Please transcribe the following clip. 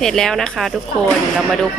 เสร็จแล้วนะคะทุกคนเรามาดู